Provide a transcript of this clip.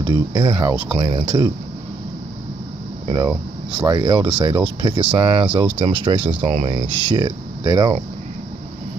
Do in-house cleaning too. You know, it's like Elder say, those picket signs, those demonstrations don't mean shit. They don't.